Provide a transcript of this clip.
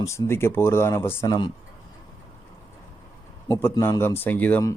சிந்திக்க போகிறதான வசனம் 34ஆம் சங்கீதம்.